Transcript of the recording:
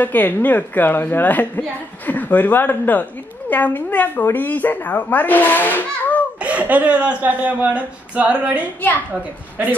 ഒക്കെ എണ്ണി വെക്കുകയാണോ? ഞങ്ങളെ ഒരുപാടുണ്ടോ? ഇന്ന് ഞാൻ കോടീശ്വരനാവും. മാറി സ്റ്റാർട്ട് ചെയ്യാൻ പോവാണ്. So are ready? Yeah. Okay, ready.